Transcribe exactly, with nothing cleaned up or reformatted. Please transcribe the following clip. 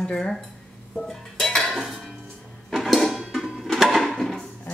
Blender.